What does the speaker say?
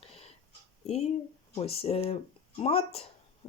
І ось мат.